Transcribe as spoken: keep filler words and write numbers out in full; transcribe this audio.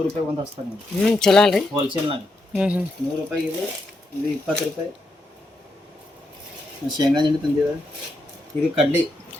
ರೂಪಾಯಿ ಒಂದು ಹಚ್ತಾರೆ ನೋಡಿ. ಹ್ಞೂ, ಚಲೋ ಅಲ್ರಿ. ಹೋಲ್ಸೇಲ್ನಾಗ. ಹ್ಞೂ ಹ್ಞೂ ನೂರು ರೂಪಾಯಿ ಇದು. ಇದು ಇಪ್ಪತ್ತು ರೂಪಾಯಿ. ಶೇಂಗಾ ಹಿಂಡಿ ತಂದಿದ. ಇದು ಕಡ್ಲಿ.